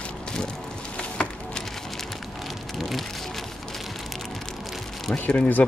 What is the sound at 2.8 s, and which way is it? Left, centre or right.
Speech, centre.